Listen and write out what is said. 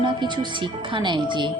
না কিছু শিক্ষা নেয় যে।